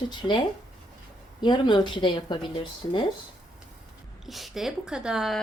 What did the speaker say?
Sütle yarım ölçüde yapabilirsiniz. İşte bu kadar.